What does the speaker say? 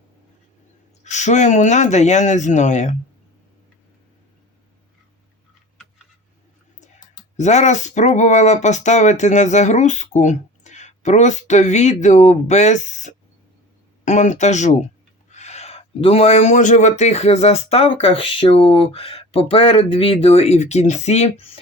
Що йому треба, я не знаю. Зараз спробувала поставити на загрузку просто відео без монтажу. Думаю, може, в отих заставках, що поперед відео і в кінці.